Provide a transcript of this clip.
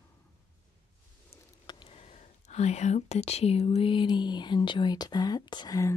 I hope that you really enjoyed that.